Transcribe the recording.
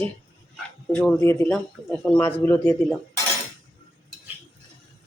ঝোল দিয়ে দিলাম, এখন মাছগুলো দিয়ে দিলাম।